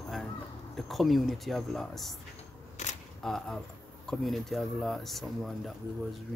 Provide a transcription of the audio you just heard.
And the community have lost a community have lost someone that we was